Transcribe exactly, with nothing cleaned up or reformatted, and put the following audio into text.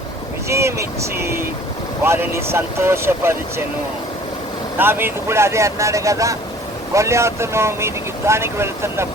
విజయం ఇచ్చి వారిని సంతోషపరిచెను. దావీదు కూడా అదే అన్నాడు కదా, గొల్యాతును మీదికి యుద్ధానికి వెళ్తున్నప్పుడు.